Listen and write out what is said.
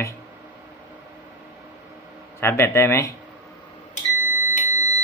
ชาร์จแบตได้ไหม